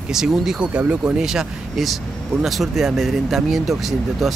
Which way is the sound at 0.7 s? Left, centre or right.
Centre.